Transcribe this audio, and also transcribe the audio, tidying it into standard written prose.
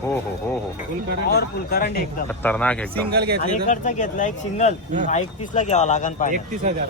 हो हो हो हो हो पॉवरफुल करंट एकदम. खतरनाक एकदम. आणि सिंगल घेतली. इकडचा घेतला एक सिंगल, 31 ला घ्यावा लागन पाहिजे. 31,000.